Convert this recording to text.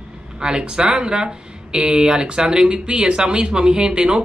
Alexandra, Alexandra MVP, esa misma, mi gente, ¿no?